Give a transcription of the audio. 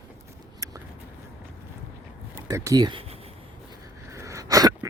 Такі.